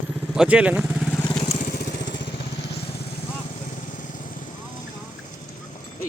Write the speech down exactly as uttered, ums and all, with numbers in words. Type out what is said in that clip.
వచ్చేయలేనా?